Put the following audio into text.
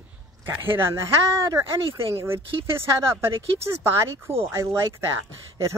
got hit on the head or anything, it would keep his head up, but it keeps his body cool. I like that. It